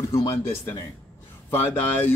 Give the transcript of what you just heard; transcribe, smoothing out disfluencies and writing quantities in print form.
Human destiny. Father,